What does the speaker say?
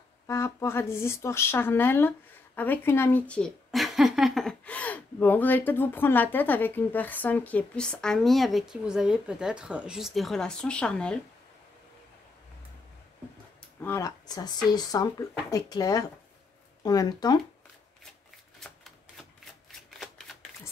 Par rapport à des histoires charnelles avec une amitié. Bon, vous allez peut-être vous prendre la tête avec une personne qui est plus amie, avec qui vous avez peut-être juste des relations charnelles. Voilà, c'est assez simple et clair en même temps.